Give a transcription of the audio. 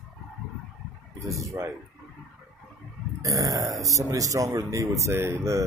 Because he's right. Somebody stronger than me would say, look,